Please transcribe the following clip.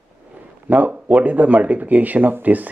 Now what is the multiplication of this